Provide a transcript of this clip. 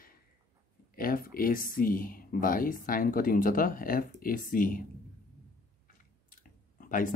FAC by sine कति हुन्छ त? FAC by.